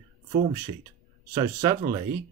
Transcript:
form sheet. So suddenly